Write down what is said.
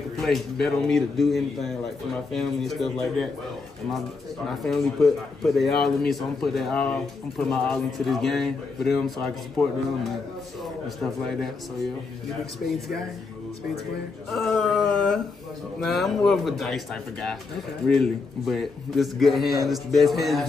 Play, bet on me to do anything, like for my family and stuff like that. And my family put their all in me, so I'm put my all into this game for them so I can support them and stuff like that. So yeah. You a big spades guy? Spades player? Nah, I'm more of a dice type of guy, really. But this is a good hand, this is the best hand.